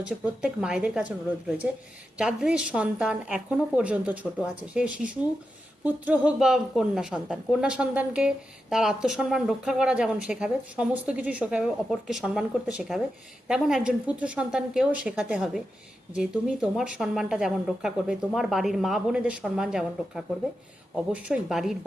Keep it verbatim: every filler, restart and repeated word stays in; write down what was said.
হচ্ছে প্রত্যেক মায়েদের কাছে অনুরোধ রয়েছে, যাদের সন্তান এখনও পর্যন্ত ছোট আছে, সে শিশু পুত্র হোক বা কন্যা সন্তান, কন্যা সন্তানকে তার আত্মসম্মান রক্ষা করা যেমন শেখাবে, সমস্ত কিছুই শেখাবে, অপরকে সম্মান করতে শেখাবে, তেমন একজন পুত্র সন্তানকেও শেখাতে হবে যে তুমি তোমার সম্মানটা যেমন রক্ষা করবে, তোমার বাড়ির মা বোনেদের সম্মান যেমন রক্ষা করবে, অবশ্যই বাড়ির।